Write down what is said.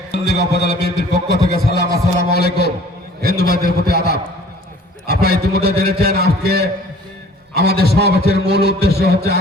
নন্দীগ্রাম উপজেলা বিএনপির পক্ষ থেকে সালাম, আসসালামু আলাইকুম। হিন্দু ভাইদের প্রতি আদাব। আপনারা ইতিমধ্যে জেনেছেন আজকে আমাদের সমাবেশের মূল উদ্দেশ্য হচ্ছে।